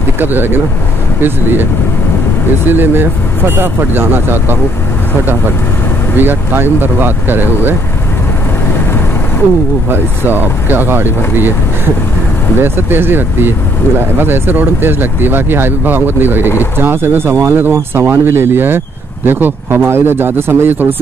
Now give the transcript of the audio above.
दिक्कत हो जाएगी ना, इसीलिए मैं फटाफट जाना चाहता हूँ, फटाफट बिना टाइम बर्बाद करे हुए। ओह भाई साहब क्या गाड़ी भग रही है। वैसे तेज़ नहीं लगती है, बस ऐसे रोड में तेज़ लगती है, बाकी हाईवे भगाऊंगा तो नहीं भगेगी। जहाँ से मैं सामान ले तो वहाँ सामान भी ले लिया है। देखो हमारे इधर जाते समय ये थोड़ी सी।